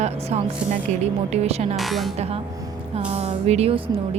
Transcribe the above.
ಸಾಂಗ್ಸನ್ನು ಕೇಳಿ, ಮೋಟಿವೇಶನ್ ಆಗುವಂತಹ ವಿಡಿಯೋಸ್ ನೋಡಿ.